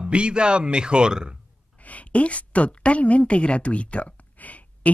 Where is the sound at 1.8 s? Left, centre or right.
Left.